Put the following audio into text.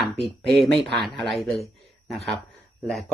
านบิดเพไม่ผ่านอะไรเลยนะครับ และก็